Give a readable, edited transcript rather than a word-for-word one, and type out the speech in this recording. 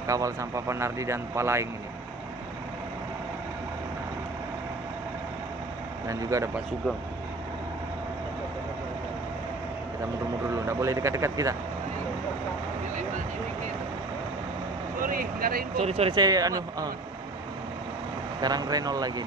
Kawal sama Pak Nardi dan Pak Laing ini. Dan juga ada Pak Sugeng. Kita mundur-mundur dulu, nggak boleh dekat-dekat kita. Sorry, nggak ada info. Sorry, saya anu. Sekarang Renault lagi.